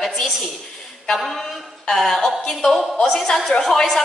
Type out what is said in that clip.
嘅支持。咁我見到我先生最開心。